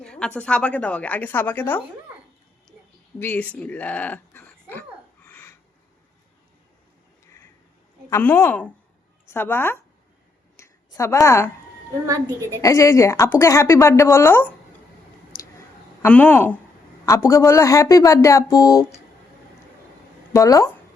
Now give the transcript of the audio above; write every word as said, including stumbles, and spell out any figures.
আচ্ছা, সাবাকে দাও আগে, আগে সাবাকে দাও। বিসমিল্লাহ। আম্মু, সাবা, সাবা, মার দিকে দেখ। এই যে, এই যে, আপুকে হ্যাপি বার্থডে বলো। আম্মু, আপুকে বলো হ্যাপি বার্থডে আপু বলো।